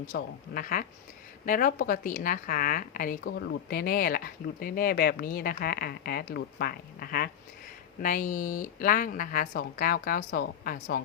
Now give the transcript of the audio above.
02 นะคะ ในรอบปกตินะคะ อันนี้ก็หลุดแน่ๆละหลุดแน่ๆแบบนี้นะคะแอดหลุดไปนะคะ ในล่างนะคะ 2992